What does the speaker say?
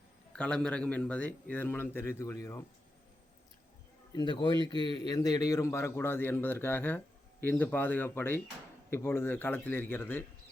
களமிறங்கும் என்பதை இதன் மூலம் தெரிவித்துக் கொள்கிறோம். இந்த கோயிலுக்கு எந்த இடையூறும் வரக்கூடாது என்பதற்காக இந்து பாதுகாப்பு படை இப்பொழுது களத்தில் இருக்கிறது.